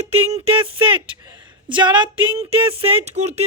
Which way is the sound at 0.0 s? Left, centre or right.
Right.